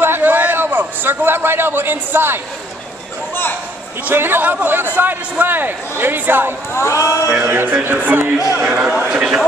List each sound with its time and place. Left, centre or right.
0.0 s a sound: right
4.1 s a man's voice: right
6.7 s a man's voice: left
7.4 s a man's voice: right
8.6 s a man's voice: centre